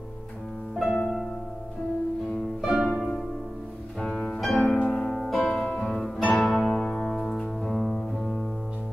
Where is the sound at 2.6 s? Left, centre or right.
Centre.